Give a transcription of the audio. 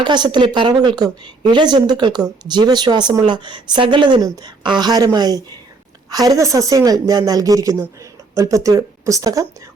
ആകാശത്തിലെ പറവകൾക്കും ഇഴജന്തുക്കൾക്കും ജീവശ്വാസമുള്ള സകലതിനും ആഹാരമായി ഹരിതസസ്യങ്ങൾ ഞാൻ നൽകിയിരിക്കുന്നു. ഉൽപ്പത്തി പുസ്തകം.